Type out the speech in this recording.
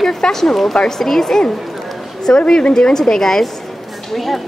Your fashionable varsity is in. So what have we been doing today, guys? We have